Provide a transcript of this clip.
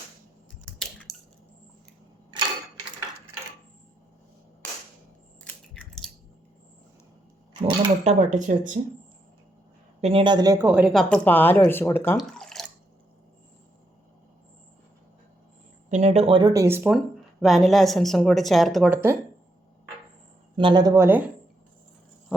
3 മുട്ട പൊട്ടിച്ച് വെച്ച് പിന്നീട് അതിലേക്ക് 1 കപ്പ് പാലൊഴിച്ച് കൊടുക്കാം. പിന്നീട് 1 ടീസ്പൂൺ വാനില എസൻസും കൂടി ചേർത്ത് കൊടുത്ത് നല്ലതുപോലെ.